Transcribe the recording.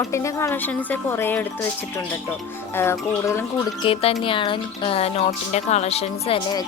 നോട്ടിന്റെ collections കുറേ എടുത്ത് വെച്ചിട്ടുണ്ട് കേട്ടോ. കൂടുതലും കുടുക്കയിൽ തന്നെയാണ് നോട്ടിന്റെ കളക്ഷൻസ് തന്നെ.